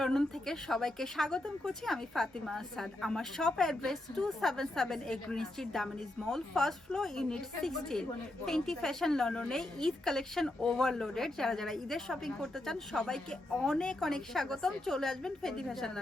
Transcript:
London থেকে সবাইকে স্বাগতম করছি। আমি ফাতিমা আসাদ। আমার shop address 277A Green Street, Damini's Mall, first floor, unit 16। Fenty fashion লন্ডনে ঈদ কালেকশন ওভারলোডেড। যারা যারা ঈদের শপিং করতে চান, সবাইকে অনেক অনেক স্বাগতম। চলে আসবেন ফেন্টি ফ্যাশন।